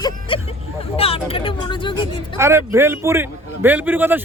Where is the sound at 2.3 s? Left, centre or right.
Centre.